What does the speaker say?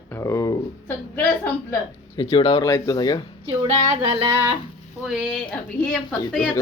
हो. सगळं संपलं. हे चिवडावर इतकं सगळं. चिवडा झाला, पोहे, हे फक्त.